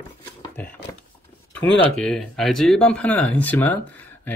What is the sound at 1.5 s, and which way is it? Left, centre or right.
Speech, centre.